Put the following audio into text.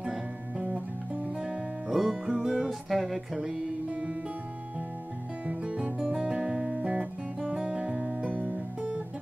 Man, oh cruel Stackley.